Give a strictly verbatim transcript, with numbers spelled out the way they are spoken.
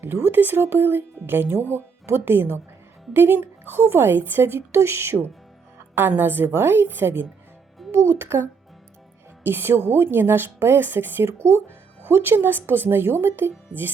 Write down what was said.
Люди зробили для нього будинок, де він ховається від дощу, а називається він будка. І сьогодні наш песик Сірко хоче нас познайомити зі